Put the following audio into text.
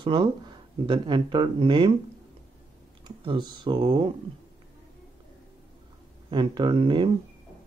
Then enter name. So enter name.